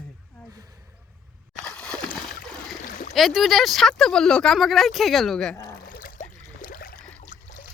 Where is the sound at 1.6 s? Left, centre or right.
Centre.